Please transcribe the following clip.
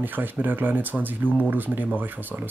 Reicht mir der kleine 20 Lumen Modus, mit dem mache ich fast alles.